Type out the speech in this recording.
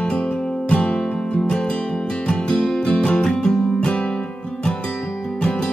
(no speech)